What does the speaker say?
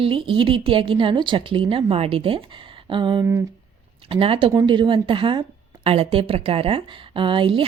ಇಲ್ಲಿ ಈ ರೀತಿಯಾಗಿ ನಾನು ಚಕ್ಲಿನ ಮಾಡಿದೆ. ನಾ ತಗೊಂಡಿರುವಂತಹ ಅಳತೆ ಪ್ರಕಾರ ಇಲ್ಲಿ.